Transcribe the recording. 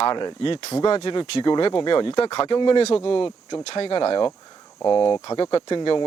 이 두 가지를 비교를 해보면 일단 가격 면에서도 좀 차이가 나요. 가격 같은 경우.